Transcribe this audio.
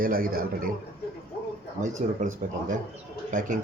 ಆಗಿದೆ already. Mysuru ಕಳಿಸ್ಬೇಕಂದೆ packing.